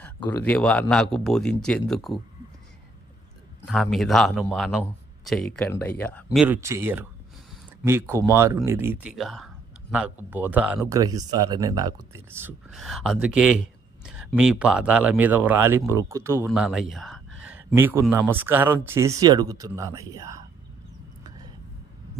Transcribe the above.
గురుదేవా, నాకు బోధించేందుకు నా మీద అనుమానం చేయకండి అయ్యా. మీరు చేయరు. మీ కుమారుని రీతిగా నాకు బోధ అనుగ్రహిస్తారని నాకు తెలుసు. అందుకే మీ పాదాల మీద వ్రాలి మొక్కుతూ ఉన్నానయ్యా. మీకు నమస్కారం చేసి అడుగుతున్నానయ్యా.